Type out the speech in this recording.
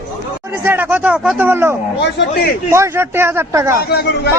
এটা কত কত বললো? 65,000 টাকা।